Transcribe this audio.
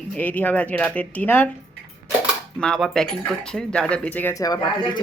এই দিয়ে হবে আজকে রাতের ডিনার। মা আবার প্যাকিং করছে, যা যা বেঁচে গেছে আবার পাঠিয়ে দিচ্ছে।